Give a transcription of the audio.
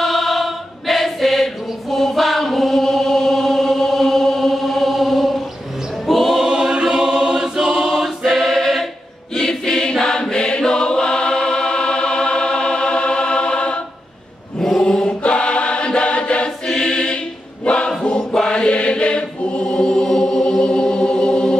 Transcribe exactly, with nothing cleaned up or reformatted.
Bese luvuvamu. Kuluzuse ifina melowa. Mukanda jasi wavukwa yelevu.